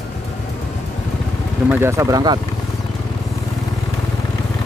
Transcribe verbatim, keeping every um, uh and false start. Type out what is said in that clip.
Prima Jasa berangkat.